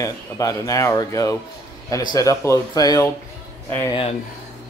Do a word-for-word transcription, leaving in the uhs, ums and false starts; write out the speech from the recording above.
About an hour ago, and it said upload failed, and